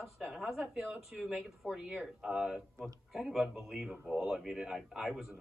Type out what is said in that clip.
Milestone. How's that feel to make it to 40 years? Well, kind of unbelievable. I mean, I was in